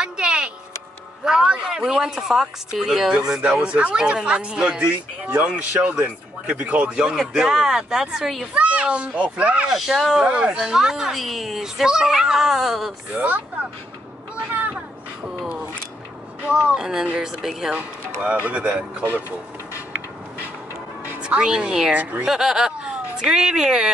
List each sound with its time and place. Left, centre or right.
0.0 s a sound: centre
1.2 s a child's voice: centre
5.3 s speech: right
7.0 s a child's voice: centre
9.7 s a child's voice: centre
13.1 s speech: right
14.5 s a sound: right
16.7 s a child's voice: centre
18.2 s speech: right
21.2 s a woman's voice: centre